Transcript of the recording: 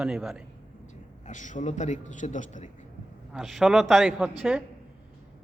শনিবারে। আর 16 তারিখ হচ্ছে 10 তারিখ। আর 16 তারিখ হচ্ছে।